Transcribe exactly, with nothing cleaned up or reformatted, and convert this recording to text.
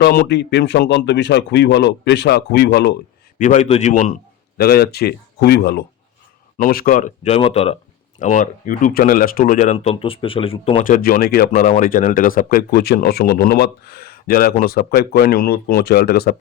মোটামুটি প্রেম সংক্রান্ত বিষয় খুবই ভালো, পেশা খুবই ভালো, বিবাহিত জীবন দেখা যাচ্ছে খুবই ভালো। নমস্কার, জয় মা তারা। আমার YouTube channel astrologer and তন্ত্র স্পেশালিস্ট উত্তম আচার্য। অনেকেই আপনারা আমার এই চ্যানেলটাকে সাবস্ক্রাইব করেছেন, অসংখ্য ধন্যবাদ। যারা এখনও সাবস্ক্রাইব করেনি, অনুরোধ করবো চ্যানেলটাকে।